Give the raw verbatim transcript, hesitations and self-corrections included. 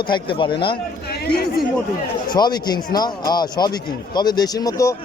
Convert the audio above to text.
থাকতে পারে না, সবই কিংস না? হ্যাঁ, সবই কিংস, তবে দেশের মতো।